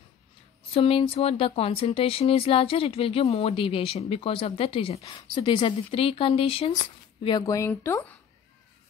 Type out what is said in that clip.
So means what? The concentration is larger, it will give more deviation because of that reason. So these are the three conditions we are going to.